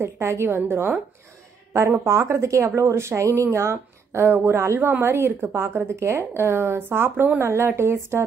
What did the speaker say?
Set ஆகி வந்துடும். பாருங்கள், பார்க்குறதுக்கே எவ்வளோ ஒரு ஷைனிங்காக ஒரு அல்வா மாதிரி இருக்குது பார்க்குறதுக்கே. சாப்பிடவும் நல்லா டேஸ்ட்டாக.